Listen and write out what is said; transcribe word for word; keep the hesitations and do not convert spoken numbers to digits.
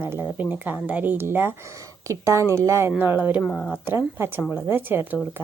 നല്ലത്. പിന്നെ കാന്താരി ഇല്ല, കിട്ടാനില്ല എന്നുള്ളവർ മാത്രം പച്ചമുളക് ചേർത്ത് കൊടുക്കുക.